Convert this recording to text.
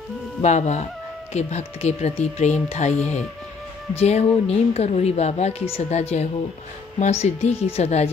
बाबा के भक्त के प्रति प्रेम था यह। जय हो नीम करोली बाबा की सदा जय हो, माँ सिद्धि की सदा।